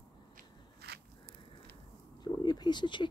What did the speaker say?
Do you want your piece of chicken?